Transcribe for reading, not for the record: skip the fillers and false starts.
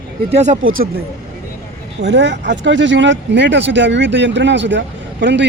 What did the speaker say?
इतिहास हा पोचत नाही. म्हणजे आजकालच्या जीवनात नेट असू द्या, विविध यंत्रणा असू द्या, परंतु.